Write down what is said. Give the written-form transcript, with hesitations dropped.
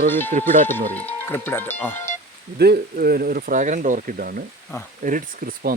ഒരു ക്രിപ്പിഡാറ്റം എന്ന് പറയും. ക്രിപ്പിഡാറ്റം. ഇത് ഒരു ഫ്രാഗ്രന്റ് ഓർക്കിഡാണ്. എറിറ്റ്സ് ക്രിസ്പ.